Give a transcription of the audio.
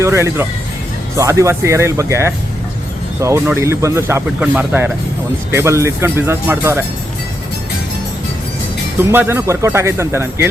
ಅವರು ಹೇಳಿದ್ರು, ಸೊ ಆದಿವಾಸಿ ಏರಿಯಲ್ ಬಗ್ಗೆ. ಸೊ ಅವ್ರು ನೋಡಿ, ಇಲ್ಲಿ ಬಂದು ಶಾಪ್ ಇಟ್ಕೊಂಡು ಮಾಡ್ತಾ ಇದ್ದಾರೆ. ಒಂದು ಟೇಬಲ್ ಇಟ್ಕೊಂಡು ಬಿಸ್ನೆಸ್ ಮಾಡ್ತಾವ್ರೆ. ತುಂಬಾ ಜನಕ್ಕೆ ವರ್ಕೌಟ್ ಆಗೈತಂತೆ ನಾನು ಕೇಳಿ.